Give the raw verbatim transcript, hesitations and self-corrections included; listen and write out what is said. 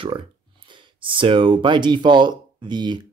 Drawer. So by default, the